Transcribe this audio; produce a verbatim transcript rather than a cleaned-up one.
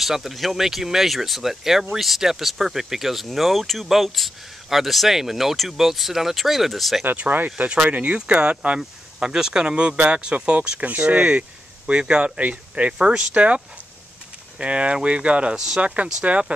Something, and he'll make you measure it so that every step is perfect, because no two boats are the same and no two boats sit on a trailer the same. That's right, that's right. And you've got, I'm, I'm just gonna move back so folks can Sure. see, we've got a, a first step, and we've got a second step,